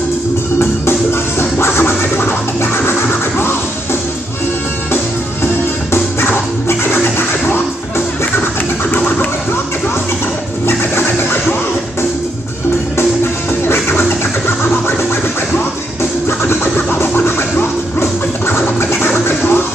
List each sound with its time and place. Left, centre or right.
0.6 s music: left
4.9 s music: left
8.9 s music: left
10.7 s scratching: left
13.7 s music: left
16.0 s scratching: left